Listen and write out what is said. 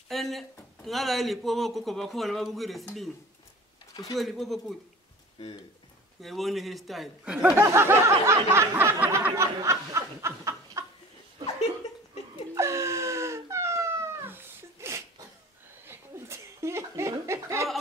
And ngala eLimpopo gogo bakhona babuka i-wrestling. Usuke eLimpopo bhuti? Ngiyayibona i-hairstyle.